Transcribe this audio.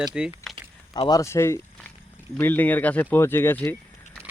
আবার সেই বিল্ডিংয়ের কাছে পৌঁছে গেছি।